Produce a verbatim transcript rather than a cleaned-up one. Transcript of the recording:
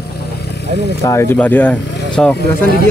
Tah, itu belah dia. So. Jelasan di dia.